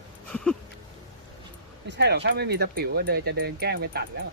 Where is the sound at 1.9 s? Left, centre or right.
Right.